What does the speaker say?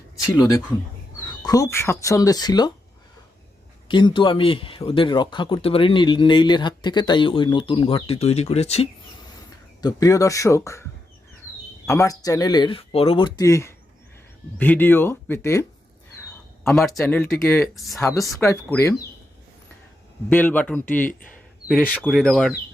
ছিল, দেখুন খুব স্বাচ্ছন্দ্যে ছিল, কিন্তু আমি ওদের রক্ষা করতে পারিনি নেইলের হাত থেকে, তাই ওই নতুন ঘরটি তৈরি করেছি। তো প্রিয় দর্শক, আমার চ্যানেলের পরবর্তী ভিডিও পেতে আমার চ্যানেলটিকে সাবস্ক্রাইব করে বেল বাটনটি প্রেস করে দেওয়ার।